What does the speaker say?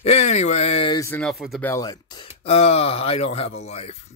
Anyways, enough with the ballet. I don't have a life.